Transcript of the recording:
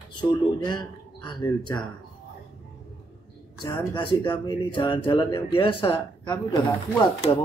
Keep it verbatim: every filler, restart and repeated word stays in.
Solonya Ahlil Jar. Jangan kasih kami ini jalan-jalan yang biasa. Kami udah gak kuat, udah mau.